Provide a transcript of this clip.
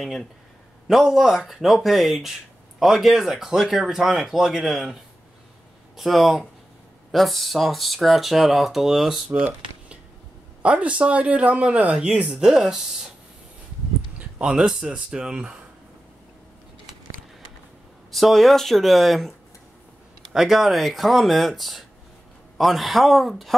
And no luck, no page. All I get is a click every time I plug it in. So I'll scratch that off the list, but I've decided I'm gonna use this on this system. So yesterday I got a comment on how